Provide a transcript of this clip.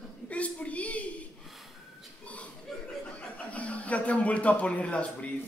Es Brie. Ya te han vuelto a poner las Brie.